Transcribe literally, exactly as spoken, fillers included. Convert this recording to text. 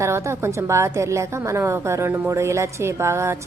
తర్వాత కొంచెం బాగా తెరలేక మనం ఒక రెండు మూడు ఇలాచి బాగా.